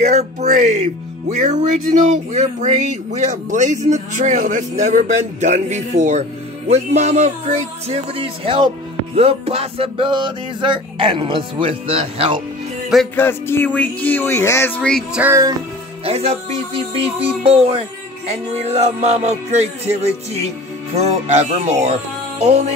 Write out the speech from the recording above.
Are brave. We are original. We are brave. We are blazing the trail that's never been done before. With Mama of Creativity's help, the possibilities are endless with the help. Because Kiwi Kiwi has returned as a beefy, beefy boy. And we love Mama of Creativity forevermore. Only